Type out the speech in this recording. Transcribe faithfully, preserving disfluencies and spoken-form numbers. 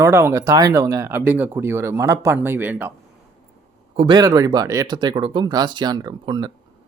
அவங்க தாழ்ந்தவங்க அப்படிங்கக்கூடிய ஒரு மனப்பான்மை வேண்டாம். குபேரர் வழிபாடு ஏற்றத்தை கொடுக்கும். ராசியா நிறம் பொன்னு.